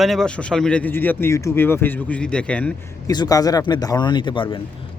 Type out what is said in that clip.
অনলাইনে বা সোশ্যাল মিডিয়াতে যদি আপনি ইউটিউবে বা ফেসবুকে যদি দেখেন, কিছু কাজের আপনি ধারণা নিতে পারবেন।